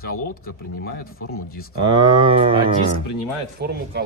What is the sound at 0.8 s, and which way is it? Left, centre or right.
Speech, left.